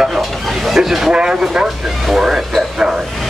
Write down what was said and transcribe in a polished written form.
This is where all the merchants were at that time.